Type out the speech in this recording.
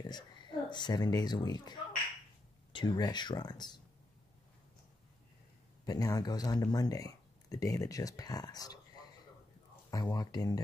7 days a week, 2 restaurants. But now it goes on to Monday, the day that just passed. I walked into